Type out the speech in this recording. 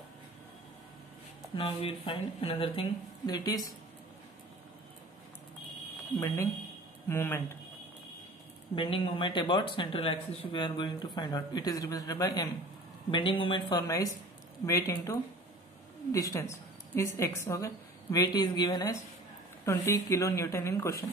Now we will find another thing, that is bending moment. Bending moment about central axis we are going to find out. It is represented by M. Bending moment formula is weight into distance is x. Okay, weight is given as 20 kilonewton in question.